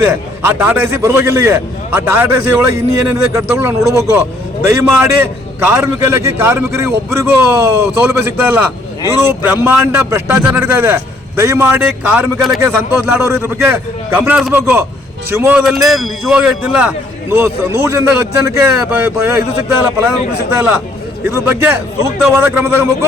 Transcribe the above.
ಆ ಟಾಟಾ ಏಸ್ ಬರ್ಬೇಕು ಇಲ್ಲಿಗೆ. ಆ ಟಾಟಾ ಏಸಿ ಒಳಗೆ ಇನ್ನೂ ಏನೇನಿದೆ ಕಟ್ಟಗಳು ನಾವು ನೋಡ್ಬೇಕು. ದಯಮಾಡಿ ಕಾರ್ಮಿಕ ಇಲಾಖೆ ಕಾರ್ಮಿಕರಿಗೆ ಒಬ್ಬರಿಗೂ ಸೌಲಭ್ಯ ಸಿಗ್ತಾ ಇಲ್ಲ. ಇವರು ಬ್ರಹ್ಮಾಂಡ ಭ್ರಷ್ಟಾಚಾರ ನಡೀತಾ ಇದೆ. ದಯಮಾಡಿ ಕಾರ್ಮಿಕ ಇಲಾಖೆ ಸಂತೋಷ್ ಲಾಡ್ ಅವರು ಇದ್ರ ಬಗ್ಗೆ ಗಮನ ಹರಿಸ್ಬೇಕು. ಶಿವಮೊಗ್ಗದಲ್ಲಿ ನಿಜವಾಗಿ ಹೇಳ್ತಿಲ್ಲ, 100 ಜನದಾಗ 10 ಜನಕ್ಕೆ ಇದು ಸಿಗ್ತಾ ಇಲ್ಲ, ಫಲಾನುಭವಿಗಳು ಸಿಗ್ತಾ ಇಲ್ಲ. ಇದ್ರ ಬಗ್ಗೆ ಸೂಕ್ತವಾದ ಕ್ರಮ ತಗೋಬೇಕು.